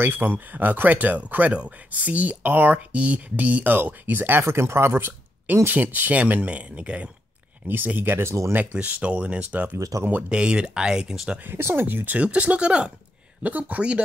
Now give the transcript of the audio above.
From Credo, Credo. He's an African Proverbs ancient shaman man, okay? And he said he got his little necklace stolen and stuff. He was talking about David Icke and stuff. It's on YouTube. Just look it up. Look up Credo.